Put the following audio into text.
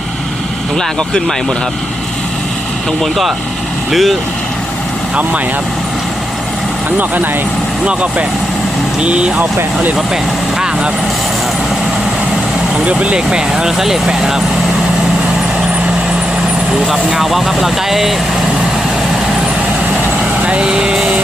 ข้างล่างก็ขึ้นใหม่หมดครับ ข้างบนก็รื้อ ทำใหม่ครับ ทั้งนอกและในข้างนอกก็แปะ มีเอาแปะเอาเหล็กมาแปะข้างครับ ของเดิมเป็นเหล็กแปะเราใช้เหล็กแปะนะครับ ดูครับเงาวับครับเราใช้